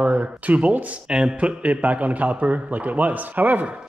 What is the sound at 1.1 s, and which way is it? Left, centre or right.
Speech, right.